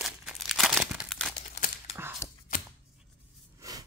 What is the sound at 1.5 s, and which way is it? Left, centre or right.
Crumpling, left.